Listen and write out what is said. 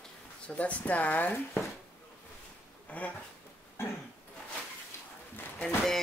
So that's done. And then